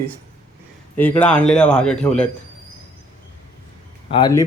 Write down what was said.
इकडं आणलेल्या भाज्या ठेवल्यात. आणली.